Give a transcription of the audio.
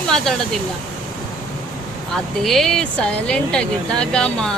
ಮಾತಾಡೋದಿಲ್ಲ. ಅದೇ ಸೈಲೆಂಟ್ ಆಗಿದ್ದಾಗ.